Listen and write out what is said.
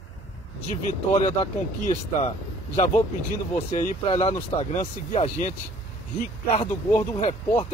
De Vitória da Conquista. Já vou pedindo você aí para ir lá no Instagram seguir a gente, Ricardo Gordo, repórter.